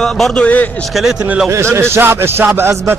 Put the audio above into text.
برضو إيه إشكالية ان لو فلان الشعب اثبت.